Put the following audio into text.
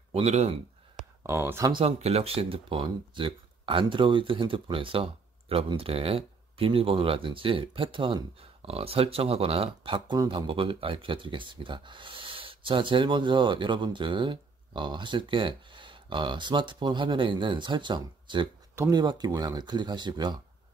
오늘은 삼성 갤럭시 핸드폰, 즉 안드로이드 핸드폰에서 여러분들의 비밀번호라든지 패턴 설정하거나 바꾸는 방법을 알려드리겠습니다. 자, 제일 먼저 여러분들 하실 게 스마트폰 화면에 있는 설정, 즉 톱니바퀴 모양을 클릭하시고요.